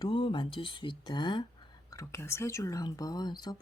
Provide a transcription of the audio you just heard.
만들 수 있다. 그렇게 세 줄로 한번 써.